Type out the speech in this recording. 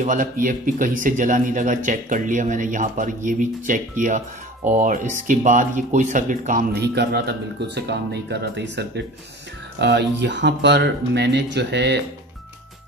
वाला PFP कहीं से जला नहीं लगा, चेक कर लिया मैंने, यहाँ पर ये भी चेक किया और इसके बाद ये कोई सर्किट काम नहीं कर रहा था, बिल्कुल से काम नहीं कर रहा था ये सर्किट। यहाँ पर मैंने जो है।